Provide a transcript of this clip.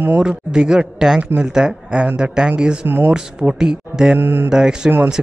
More bigger tank मिलता है and the tank is more sporty than the Xtreme.